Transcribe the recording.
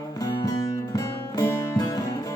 (no speech)